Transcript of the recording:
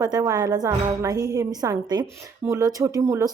वायाला जाणार नाही हे मी सांगते. छोटी मुलं.